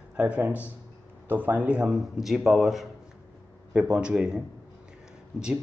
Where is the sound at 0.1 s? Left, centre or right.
Centre.